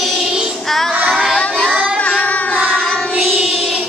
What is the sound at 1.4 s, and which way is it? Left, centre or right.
Child singing, centre.